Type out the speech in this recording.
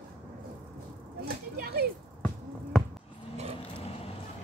Il y a Mathieu qui arrive.